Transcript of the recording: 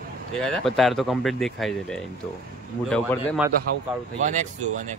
દેખાય છે? પણ તારે તો કમ્પ્લીટ દેખાય છે લે, એમ તો મોઢા ઉપર મારે તો હાવ કાળું થઈ 1x જો, 1x.